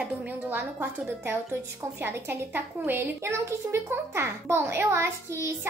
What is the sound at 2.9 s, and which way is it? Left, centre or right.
A child's voice, right.